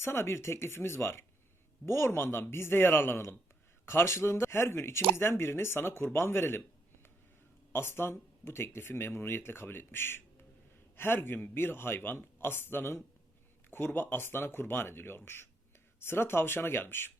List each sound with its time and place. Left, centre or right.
0.0 s speech: left
7.7 s speech: left